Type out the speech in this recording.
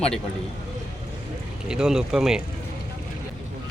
ಮಾಡಿಕೊಳ್ಳಿ. ಇದೊಂದು ಉಪಮೆ.